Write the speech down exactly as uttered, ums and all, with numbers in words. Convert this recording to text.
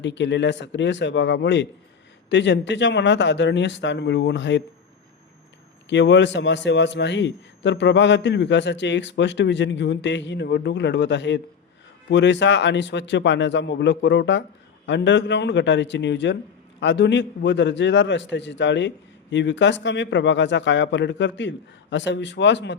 केलेल्या सक्रिय सहभागामुळे ते जनतेच्या मनात आदरणीय स्थान मिळवून आहेत. केवळ समाजसेवाच नाही, तर प्रभागातील विकासाचे एक स्पष्ट विजन घेऊन ते ही निवडणूक लढवत आहेत. पुरेसा आणि स्वच्छ पाण्याचा मुबलक पुरवठा, अंडरग्राऊंड गटारीचे नियोजन, आधुनिक व दर्जेदार रस्त्याचे जाळे ही विकासकामे प्रभागाचा कायापालट करतील असा विश्वास.